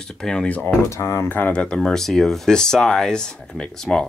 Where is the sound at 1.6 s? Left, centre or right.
Centre.